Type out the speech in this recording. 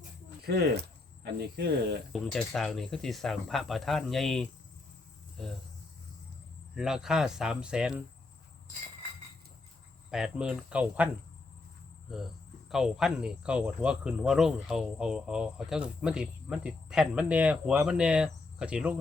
คือ อันนี้คือ ผมจะสร้างนี่คือสิสร้างพระประธานใหญ่ ราคา 389,000 9,000 นี่เก้าหัวขึ้นหัวลง เอาจัง มันสิแท่นมันแน่ หัวมันแน่ ก็สิลง